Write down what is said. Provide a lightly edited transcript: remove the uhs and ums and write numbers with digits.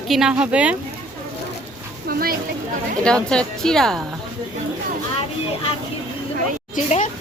কিনা হবে। এটা হচ্ছে চিড়া। চিড়া।